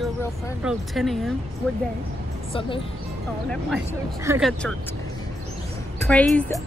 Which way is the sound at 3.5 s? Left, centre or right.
Centre.